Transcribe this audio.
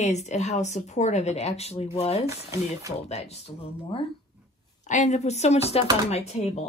Amazed at how supportive it actually was. I need to fold that just a little more. I ended up with so much stuff on my table.